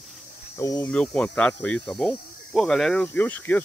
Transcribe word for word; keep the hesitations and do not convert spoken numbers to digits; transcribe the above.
O meu contato aí, tá bom? Pô, galera, eu, eu esqueço.